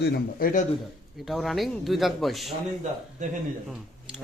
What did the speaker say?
দুই নম্বর, এটা দুই দাঁত। এটাও রানিং, দুই দাঁত বয়স। রানিং দাঁত, দেখে নিয়ে যাবেন।